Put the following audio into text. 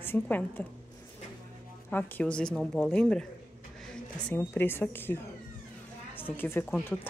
50. Aqui os Snowball, lembra? Tá sem um preço aqui. Você tem que ver quanto tá.